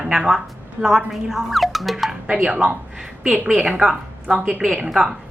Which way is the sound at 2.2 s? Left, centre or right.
Centre.